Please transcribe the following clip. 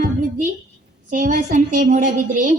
ಅಭಿವೃದ್ಧಿ ಸೇವಾ ಸಂಸ್ಥೆ ಮೂಡಬಿದ್ರೆ.